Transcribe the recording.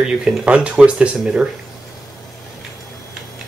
You can untwist this emitter.